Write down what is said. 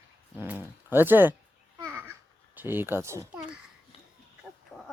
হয়েছে, ঠিক আছে।